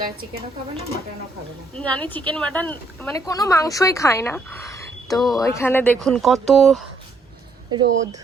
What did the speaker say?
চিকেনও খাবে না, মাটনও খাবে না। জানি চিকেন মাটন মানে কোনো মাংসই খায় না। তো এখানে দেখুন কত রোদ।